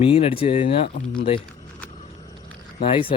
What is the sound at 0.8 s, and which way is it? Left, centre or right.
Speech, left.